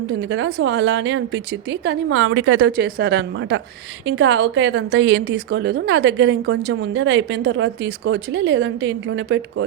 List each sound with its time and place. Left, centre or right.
0.2 s a woman's voice: right
2.7 s a woman's voice: right